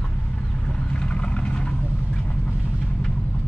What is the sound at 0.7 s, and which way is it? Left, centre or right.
Vehicle, centre.